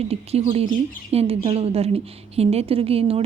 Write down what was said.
ಡಿಕ್ಕಿ ಹೊಡೀರಿ ಎಂದಿದ್ದಳು ಧರಣಿ. ಹಿಂದೆ ತಿರುಗಿ ನೋಡಿ.